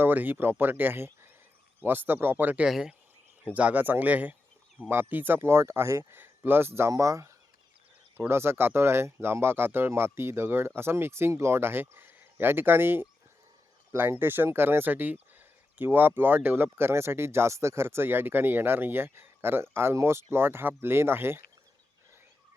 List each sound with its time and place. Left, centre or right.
0.0 s speech: right
2.6 s speech: centre
3.4 s speech: right
6.9 s speech: right
8.3 s speech: right